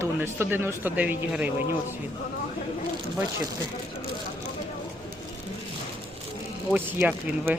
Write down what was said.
199 гривень. Ось він. Бачите? Ось як він виглядає.